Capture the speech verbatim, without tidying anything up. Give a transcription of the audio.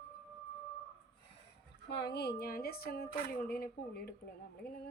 മാങ്ങ ഞാൻ ജസ്റ്റ് ഒന്ന് തൊലി കൊണ്ട് ഇങ്ങനെ പൂളി എടുക്കുള്ളൂ. നമ്മളിങ്ങനെ.